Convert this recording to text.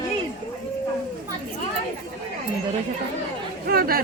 सुंदर.